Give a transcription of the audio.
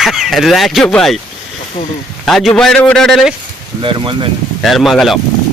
രാജുഭായ്. രാജുഭായിയുടെ വീട് എവിടെയാണ്? എരമംഗലം.